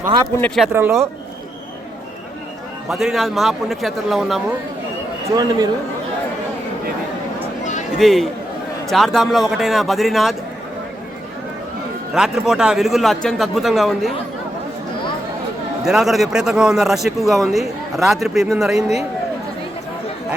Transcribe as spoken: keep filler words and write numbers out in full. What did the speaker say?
మహాపుణ్యక్షేత్రంలో, బద్రీనాథ్ మహాపుణ్యక్షేత్రంలో ఉన్నాము. చూడండి మీరు, ఇది చార్ధామ్లో ఒకటైన బద్రీనాథ్. రాత్రిపూట వెలుగుల్లో అత్యంత అద్భుతంగా ఉంది. జనాలు కూడా విపరీతంగా ఉన్నారు, రష్ ఎక్కువగా ఉంది. రాత్రి ఇప్పుడు ఎనిమిదిన్నర అయింది.